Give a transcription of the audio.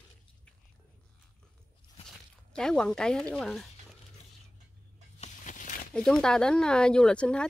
Trái quằn cây hết các bạn. Thì chúng ta đến du lịch sinh thái.